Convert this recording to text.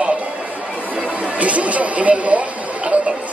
ード。受賞者を決めるのはあなたです。